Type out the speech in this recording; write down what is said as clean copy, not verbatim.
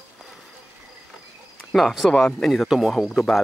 Na, szóval ennyit a Tomahawk.